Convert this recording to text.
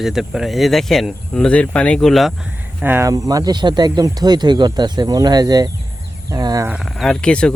যেতে পারে। এই দেখেন নদীর পানিগুলো মাটির সাথে একদম থই থই করতেছে, মনে হয় যে আর কিছু।